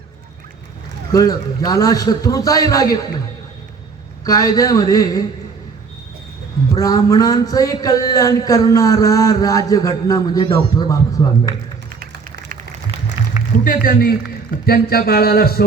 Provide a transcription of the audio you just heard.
कळलं का? ज्याला शत्रूचाही राग येत नाही. कायद्यामध्ये ब्राह्मणांचंही कल्याण करणारा राज्यघटना म्हणजे डॉक्टर बाबासाहेब आंबेडकर. कुठे त्यांनी त्यांच्या बाळाला?